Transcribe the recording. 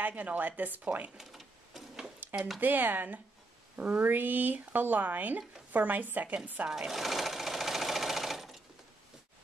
Diagonal at this point. And then realign for my second side.